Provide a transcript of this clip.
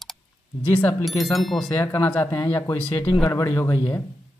जिस एप्लीकेशन को शेयर करना चाहते हैं या कोई सेटिंग गड़बड़ी हो गई है।